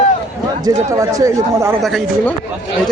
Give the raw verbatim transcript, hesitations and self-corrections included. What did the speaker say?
যে যেটা পাচ্ছে। এই যে তোমাদের আরও দেখা ইটগুলো, এই যে।